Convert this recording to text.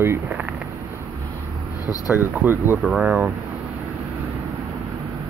Let's take a quick look around.